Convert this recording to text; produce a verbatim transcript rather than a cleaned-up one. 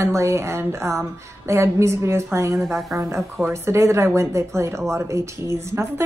Friendly, and um, they had music videos playing in the background, of course. The day that I went, they played a lot of ATEEZ. Not that